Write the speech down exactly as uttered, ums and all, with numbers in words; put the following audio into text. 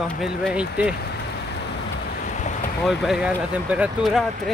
dos mil veinte. Hoy va a llegar la temperatura a